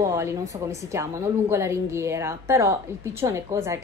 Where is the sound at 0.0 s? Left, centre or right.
Centre.